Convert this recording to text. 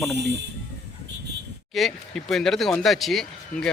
பண்ண முடியும். ஓகே, இப்போ இந்த இடத்துக்கு வந்தாச்சு. இங்கே.